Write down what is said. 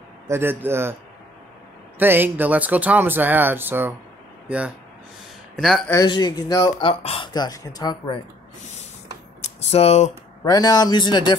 That did the thing, the Let's Go Thomas I had, so yeah. And that, as you can know, oh gosh, I can talk right. So right now I'm using a different.